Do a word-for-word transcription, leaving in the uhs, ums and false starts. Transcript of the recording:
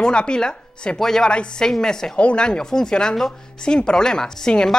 Una pila se puede llevar ahí seis meses o un año funcionando sin problemas. Sin embargo,